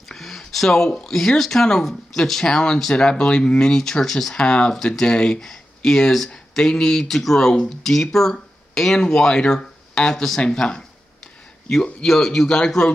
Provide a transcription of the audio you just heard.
So here's kind of the challenge that I believe many churches have today is they need to grow deeper and wider at the same time. You got to grow